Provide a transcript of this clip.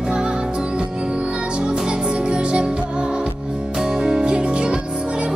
Ton image reflète ce que j'aime pas. Quels que soient les